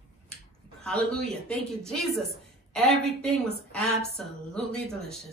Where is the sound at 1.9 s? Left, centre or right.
Centre.